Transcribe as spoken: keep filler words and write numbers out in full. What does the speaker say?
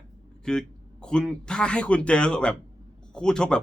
คือคุณถ้าให้คุณเจอแบบ คู่ชกแบบ